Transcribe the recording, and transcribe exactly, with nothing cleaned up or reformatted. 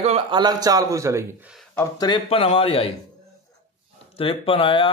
अलग चाल कोई चलेगी। अब तिरपन हमारी आई, तिरपन आया।